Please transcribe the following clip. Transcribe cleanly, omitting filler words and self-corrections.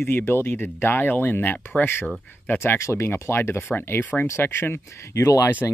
The ability to dial in that pressure that's actually being applied to the front A-frame section, utilizing